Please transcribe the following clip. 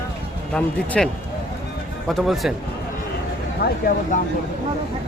দাম দিচ্ছেন? কত বলছেন? ভাই, কেবল দাম।